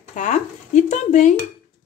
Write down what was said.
tá? E também